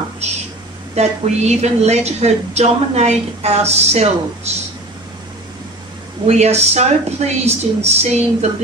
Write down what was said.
That we even let her dominate ourselves. We are so pleased in seeing the